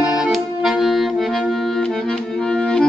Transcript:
(no speech)